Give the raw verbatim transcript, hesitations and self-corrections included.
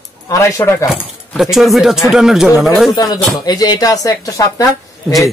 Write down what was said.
আড়াইশো টাকা। এটা চর্বিটা ছুটানোর জন্য না ভাই? ছুটানোর জন্য। এই যে এটা আছে একটা শার্পনার।